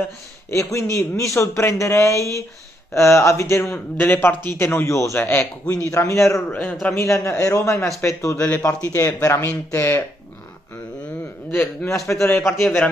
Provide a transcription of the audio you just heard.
E quindi mi sorprenderei a vedere delle partite noiose. Ecco, quindi tra Milan e Roma mi aspetto delle partite veramente. Mi aspetto delle partite veramente.